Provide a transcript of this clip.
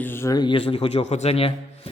Jeżeli chodzi o chodzenie.